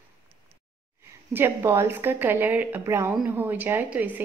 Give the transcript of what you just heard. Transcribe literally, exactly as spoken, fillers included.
जब बॉल्स का colour brown हो जाए तो इसे।